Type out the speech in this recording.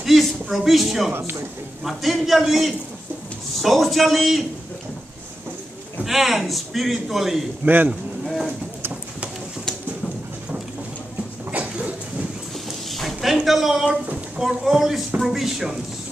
His provisions, materially, socially, and spiritually. Amen. I thank the Lord for all His provisions.